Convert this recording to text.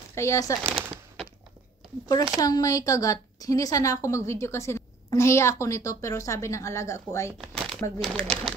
Kaya pero siyang may kagat. Hindi sana ako mag-video kasi nahiya ako nito, pero sabi ng alaga ko ay mag-video na.